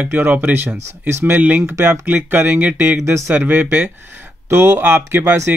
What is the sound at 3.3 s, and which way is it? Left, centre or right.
Speech, right.